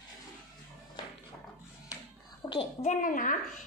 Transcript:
okay, இது என்னென்னா